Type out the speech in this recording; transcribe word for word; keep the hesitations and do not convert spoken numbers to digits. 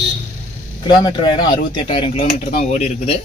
Kilometre ஆயிரம் அறுபத்தி எட்டாயிரம் கிலோமீட்டர் தான் ஓடி இருக்குது.